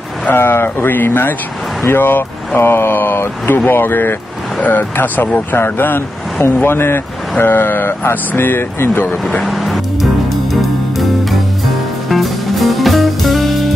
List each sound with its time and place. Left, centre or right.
0.3 s speech: left
9.4 s music: centre
12.1 s music: centre